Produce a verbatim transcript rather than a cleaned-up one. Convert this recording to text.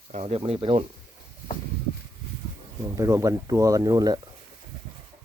เอาเรียกมานี่ไปนู่น ไปรวมกันตัวกันอยู่นู่นแล้ว